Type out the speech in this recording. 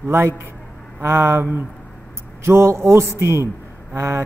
Like Joel Osteen,